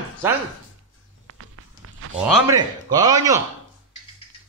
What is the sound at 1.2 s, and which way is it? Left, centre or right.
Walk, right.